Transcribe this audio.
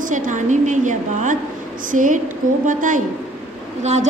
सेठानी ने यह बात सेठ को बताई। राजा।